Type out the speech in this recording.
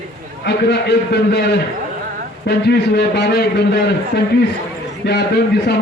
11/1/2025 व 12/1/2025 या 2 दिवसामध्ये.